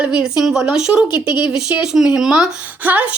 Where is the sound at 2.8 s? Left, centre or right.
Right.